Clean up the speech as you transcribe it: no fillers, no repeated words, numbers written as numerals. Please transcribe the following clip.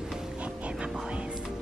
In my voice.